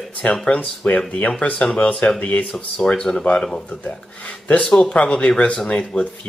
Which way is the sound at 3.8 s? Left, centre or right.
Left.